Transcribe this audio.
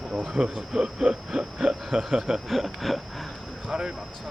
발을 맞춰.